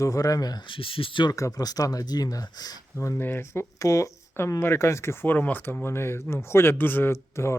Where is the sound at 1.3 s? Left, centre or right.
Left.